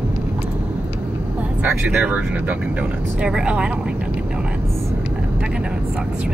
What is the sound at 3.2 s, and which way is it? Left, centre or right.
Speech, centre.